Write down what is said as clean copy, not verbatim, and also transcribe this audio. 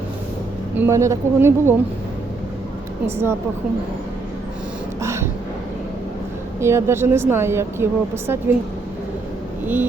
У мене такого не було запаху. Я навіть не знаю, як його описати. Він і